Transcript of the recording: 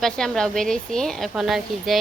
পাশে আমরাও বেরিয়েছি এখন আর কি যাই।